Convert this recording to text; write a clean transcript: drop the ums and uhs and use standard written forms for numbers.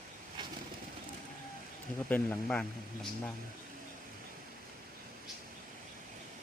นี่ก็เป็นหลังบ้านครับหลังบ้าน